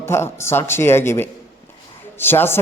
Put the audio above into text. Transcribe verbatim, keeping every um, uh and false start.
ಸಾಕ್ಷಿಯಾಗಿವೆ. ಶಾಸಕ.